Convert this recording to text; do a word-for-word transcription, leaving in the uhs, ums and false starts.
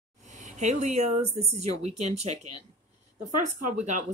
Hey Leos, this is your weekend check-in. The first card we got was